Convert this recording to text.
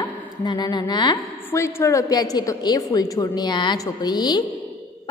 નાના નાના ફૂલ છોડ રોપ્યા છે, તો એ ફૂલ છોડને આ છોકરી.